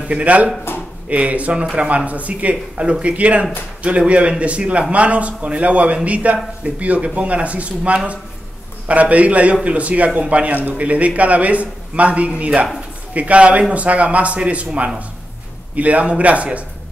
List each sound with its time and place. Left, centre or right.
0.1 s speech: right
0.7 s a sound: left
1.0 s speech: right